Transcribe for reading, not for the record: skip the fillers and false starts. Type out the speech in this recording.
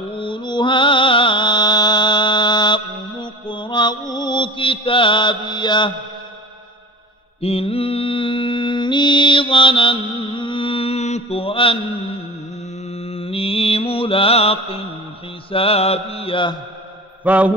فيقول هاؤم اقرءوا كتابيه إني ظننت أني ملاق حسابيه.